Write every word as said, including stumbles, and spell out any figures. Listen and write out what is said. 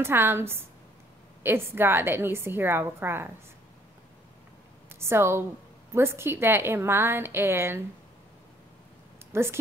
Sometimes it's God that needs to hear our cries. So let's keep that in mind, and let's keep